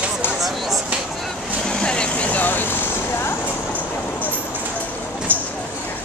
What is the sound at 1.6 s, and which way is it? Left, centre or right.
Vehicle, centre.